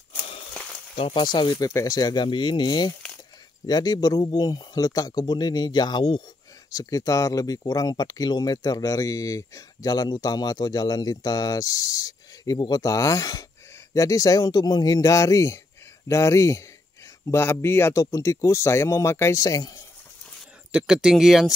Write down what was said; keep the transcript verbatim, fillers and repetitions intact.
Kelapa sawit P P S Yagambi ini, jadi berhubung letak kebun ini jauh, sekitar lebih kurang empat kilometer dari jalan utama atau jalan lintas ibu kota. Jadi saya untuk menghindari dari babi ataupun tikus, saya memakai seng. Ketinggian.